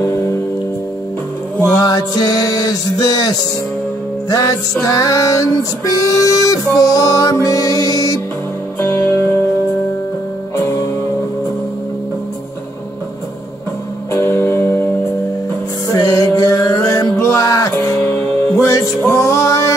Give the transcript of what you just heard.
What is this that stands before me? Figure in black, which points.